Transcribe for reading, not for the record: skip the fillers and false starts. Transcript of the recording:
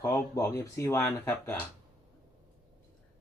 ขอบอก FC ว่านะครับก็